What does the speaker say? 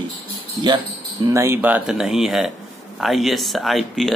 यह नई बात नहीं है। IAS, IPS।